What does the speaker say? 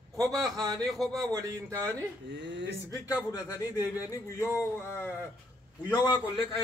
Kophaa kaanii kophaa waliin ta'anii isbikka fudhatanii deebi'anii guyyoo waaqollee.